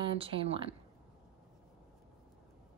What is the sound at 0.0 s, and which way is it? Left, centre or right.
Speech, centre.